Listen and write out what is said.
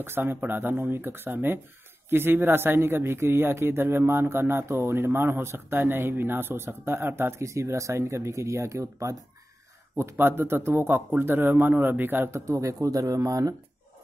कक्षा में पढ़ा था, 9वीं कक्षा में। किसी भी रासायनिक अभिक्रिया के द्रव्यमान का ना तो निर्माण हो सकता है न ही विनाश हो सकता है। अर्थात किसी भी रासायनिक अभिक्रिया के उत्पाद तत्वों का कुल द्रव्यमान और अभिकारक तत्वों के कुल द्रव्यमान।